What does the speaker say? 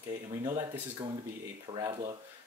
Okay, and we know that this is going to be a parabola.